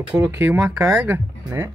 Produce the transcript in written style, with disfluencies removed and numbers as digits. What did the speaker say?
Eu coloquei uma carga, né?